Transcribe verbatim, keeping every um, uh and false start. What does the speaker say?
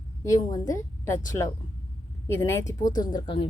இவங்க வந்து touch love. இது நேற்று பூத்து இருந்திருக்காங்க.